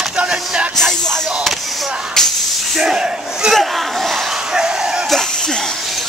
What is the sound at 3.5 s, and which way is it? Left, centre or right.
Battle cry, centre.